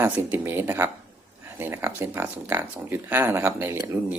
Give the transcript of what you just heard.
เซนติเมตรนะครับ นี่นะครับเส้นผ่าศูนย์กลาง 2.5 นะครับในเหรียญรุ่นนี้